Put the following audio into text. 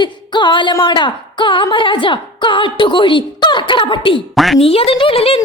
കാലമാട, കാമരാജ, കാട്ടുകോഴി, തുറക്കട പട്ടി. നീ അതിന്റെ ഉള്ളിൽ.